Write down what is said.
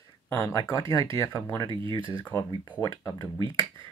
I got the idea from one of the users called Report of the Week.